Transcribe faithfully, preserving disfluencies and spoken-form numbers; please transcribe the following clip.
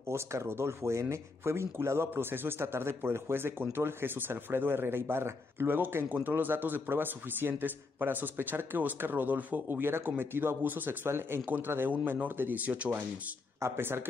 Óscar Rodolfo N. fue vinculado a proceso esta tarde por el juez de control Jesús Alfredo Herrera Ibarra, luego que encontró los datos de pruebas suficientes para sospechar que Óscar Rodolfo hubiera cometido abuso sexual en contra de un menor de dieciocho años. A pesar que